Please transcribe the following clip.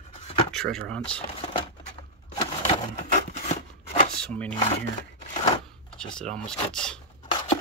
Treasure hunts. So many in here. Just it almost gets.